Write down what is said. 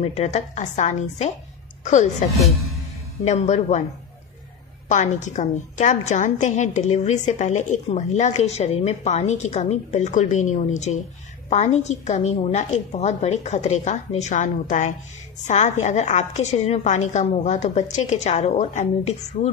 तक आसानी से खुल सके। नंबर 1, पानी की कमी। क्या आप जानते हैं डिलीवरी से पहले एक महिला के शरीर में पानी की कमी बिल्कुल भी नहीं होनी चाहिए। पानी की कमी होना एक बहुत बड़े खतरे का निशान होता है। साथ ही अगर आपके शरीर में पानी कम होगा तो बच्चे के चारों ओर एमनियोटिक फ्लूइड।